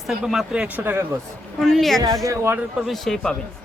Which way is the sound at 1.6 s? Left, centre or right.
Centre.